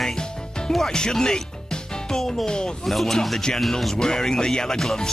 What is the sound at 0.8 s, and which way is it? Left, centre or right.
Speech, centre.